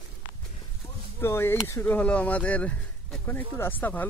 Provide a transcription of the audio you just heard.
তো এই শুরু হলো আমাদের। এখন একটু রাস্তা ভালো।